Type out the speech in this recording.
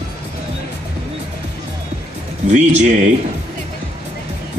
VJ.